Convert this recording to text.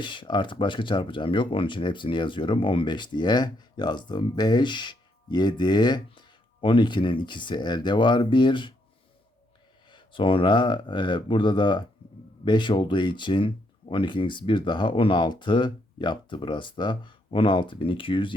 Artık başka çarpacağım yok. Onun için hepsini yazıyorum. 15 diye yazdım. 5, 7, 12'nin ikisi elde var 1. Sonra burada da 5 olduğu için 12'nin ikisi bir daha 16 yaptı burası da. 16.200.